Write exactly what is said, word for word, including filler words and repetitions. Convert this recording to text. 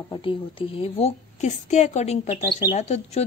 Property होती है वो किसके अकॉर्डिंग पता चला? तो जो।